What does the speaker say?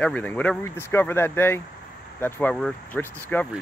Everything. Whatever we discover that day, that's why we're Rich Discoveries.